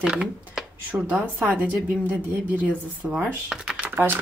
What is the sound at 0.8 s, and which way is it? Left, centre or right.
A woman's voice, centre.